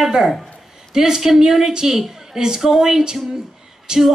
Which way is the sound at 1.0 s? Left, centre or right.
Centre.